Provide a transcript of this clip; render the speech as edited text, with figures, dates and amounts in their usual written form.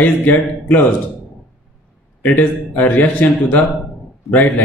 Eyes get closed. It is a reaction to the bright light.